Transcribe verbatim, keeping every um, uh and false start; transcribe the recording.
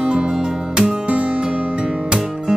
(no speech)